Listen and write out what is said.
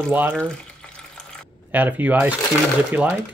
Water. Add a few ice cubes if you like.